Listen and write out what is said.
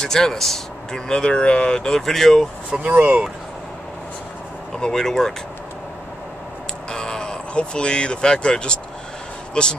Satanis, doing another video from the road on my way to work. Hopefully, the fact that I just listened